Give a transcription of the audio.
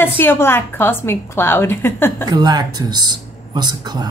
I see a black cosmic cloud. Galactus was a cloud.